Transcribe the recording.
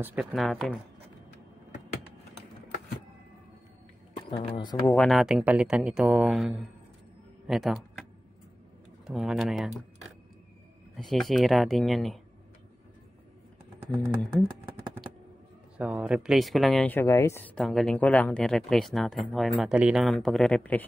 MOSFET natin. So, subukan nating palitan itong ano na yan. Nasisira din yan eh. So, replace ko lang yan siya guys. Tanggalin ko lang, then replace natin. Okay, madali lang naman pagre-replace.